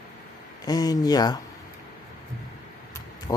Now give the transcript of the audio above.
And yeah.